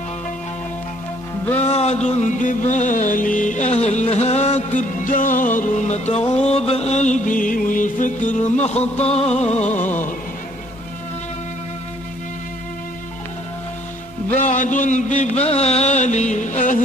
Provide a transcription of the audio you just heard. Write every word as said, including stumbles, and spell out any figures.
بعد ببالي أهل هاك الدار، متعوب قلبي والفكر محتار. بعد ببالي أهل.